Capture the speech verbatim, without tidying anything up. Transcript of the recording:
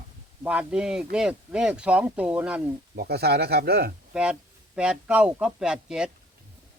บาทนี้เลขเลขสองตัวนั่น บอกกระซานะครับเด้อ แปดแปดเก้ากับแปดเจ็ด